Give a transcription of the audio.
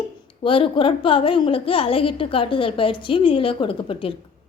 ஒரு குறட்பாவை உங்களுக்கு அழகிட்டு காட்டுதல் பயிற்சியும் இதில் கொடுக்கப்பட்டிருக்கு.